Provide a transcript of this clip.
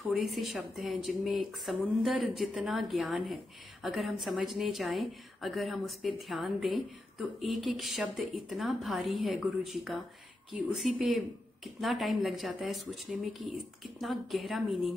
थोड़े से शब्द हैं जिनमें एक समुंदर जितना ज्ञान है। अगर हम समझने जाएं, अगर हम उस पर ध्यान दें, तो एक एक शब्द इतना भारी है गुरु जी का कि उसी पे कितना टाइम लग जाता है सोचने में कि कितना गहरा मीनिंग।